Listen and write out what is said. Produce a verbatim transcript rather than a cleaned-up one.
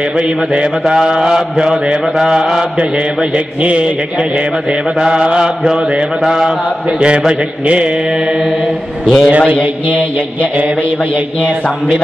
एवैव देवताभ्यो देवताभ्य एव यज्ञे यज्ञ एव देवताभ्यो देवताभ्य एव यज्ञे एव यज्ञे यज्ञ एवैव यज्ञे संविद।